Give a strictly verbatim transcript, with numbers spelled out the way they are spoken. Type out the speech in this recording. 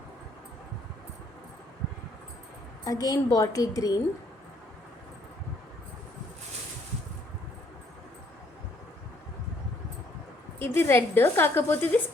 Again bottle green. ఇది red, కాకపోతే ఇది.